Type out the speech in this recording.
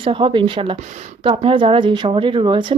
হবে ইনশাল্লাহ। তো আপনারা যারা যে শহরে রয়েছেন।